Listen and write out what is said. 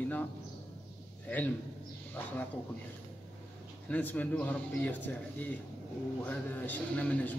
علم أخلاق وكل هذا. إحنا نتمنوه ربي يفتح عليه، وهذا شيخنا من.